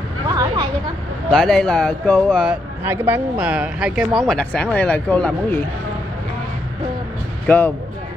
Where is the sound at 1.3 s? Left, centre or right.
Centre.